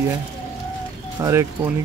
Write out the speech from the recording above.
है। हर एक पोनी।